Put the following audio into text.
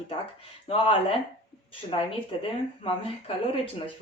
Tak? No ale przynajmniej wtedy mamy kaloryczność.